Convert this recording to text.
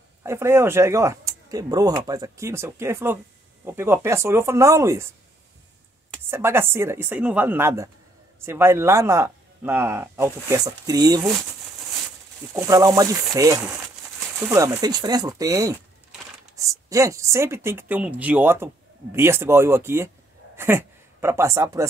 Aí eu falei, ô Jeg, ó, quebrou, rapaz, aqui, não sei o que. Ele falou, pegou a peça, olhou e falou, não, Luiz, isso é bagaceira, isso aí não vale nada. Você vai lá na autopeça Trevo e compra lá uma de ferro. Eu falei, ah, mas tem diferença? Ele falou, tem. Gente, sempre tem que ter um idiota besta igual eu aqui para passar por